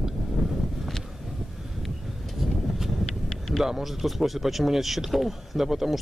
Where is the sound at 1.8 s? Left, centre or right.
Centre.